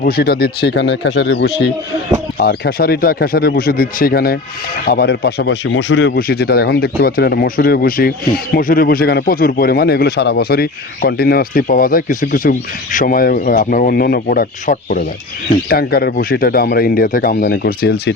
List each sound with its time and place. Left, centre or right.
0.0 s a man's voice: left